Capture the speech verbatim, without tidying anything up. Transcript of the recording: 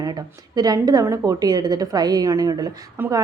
കേട്ടോ. ഇത് രണ്ട് തവണ കോട്ട് ചെയ്തെടുത്തിട്ട് ഫ്രൈ ചെയ്യുകയാണെങ്കിൽ ഉണ്ടല്ലോ നമുക്ക്.